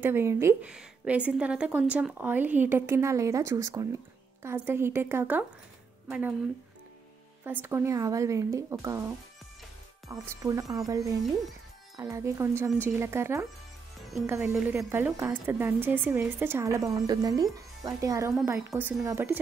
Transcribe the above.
వేయండి. వేసిన తర్వాత కొంచెం ఆయిల్ హీట్ ఎక్కిందా లేదా చూసుకోండి. కాస్త హీట్ ఎక్కాక మనం ఫస్ట్ కొన్ని ఆవాలు వేయండి. ఒక హాఫ్ స్పూన్ ఆవాలు వేయండి. అలాగే కొంచెం జీలకర్ర, ఇంకా వెల్లుల్లి రెబ్బలు కాస్త దంచేసి వేస్తే చాలా బాగుంటుందండి. వాటి అరోమా బయటకు వస్తుంది కాబట్టి.